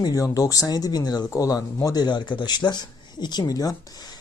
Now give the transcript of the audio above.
Milyon 97 bin liralık olan modeli arkadaşlar, 2 milyon.